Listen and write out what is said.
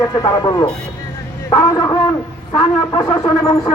তারা বলল। তারা যখন স্থানীয় প্রশাসন এবং